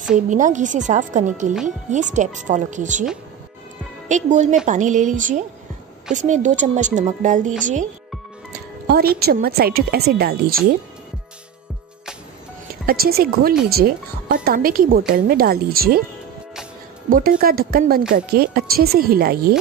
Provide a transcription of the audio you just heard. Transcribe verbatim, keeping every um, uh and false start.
से बिना घिसे साफ करने के लिए ये स्टेप्स फॉलो कीजिए। एक बोल में पानी ले लीजिए, उसमें दो चम्मच नमक डाल दीजिए और एक चम्मच साइट्रिक एसिड डाल दीजिए। अच्छे से घोल लीजिए और तांबे की बोतल में डाल दीजिए। बोतल का ढक्कन बंद करके अच्छे से हिलाइए।